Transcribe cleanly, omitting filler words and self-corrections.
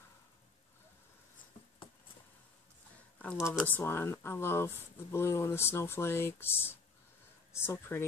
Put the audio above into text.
I love this one. I love the blue and the snowflakes. So pretty.